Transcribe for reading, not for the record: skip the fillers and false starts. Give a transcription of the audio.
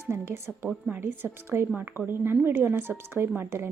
ನನಗೆ ಸಪೋರ್ಟ್ ಮಾಡಿ, ಸಬ್ಸ್ಕ್ರೈಬ್ ಮಾಡ್ಕೊಳ್ಳಿ. ನನ್ನ ವಿಡಿಯೋನ ಸಬ್ಸ್ಕ್ರೈಬ್ ಮಾಡ್ದಲೆ.